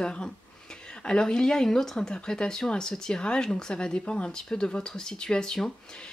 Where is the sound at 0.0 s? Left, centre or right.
Centre.